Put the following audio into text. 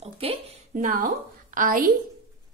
Okay, now I.